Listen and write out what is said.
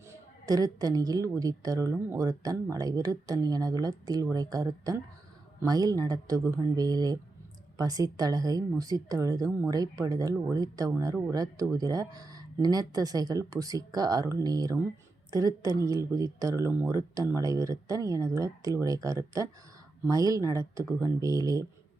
திருத்தணியில் உதித்தருளும் ஒருத்தன் மலைவிருத்தன் எனதுளத்தில் உறை கருத்தன் மயில் நடத்துகுகன் வேலே. பசித்தலகை முசித்தழுது முறைப்படுதல் ஒழித்தவுணர் உரத்து உதிர நினத்தசைகள் புசிக்க அருள் நேரும். திருத்தணியில் உதித்தருளும் ஒருத்தன் மலைவிருத்தன் எனதுளத்தில் உறை கருத்தன் மயில் நடத்துகுகன் வேலே.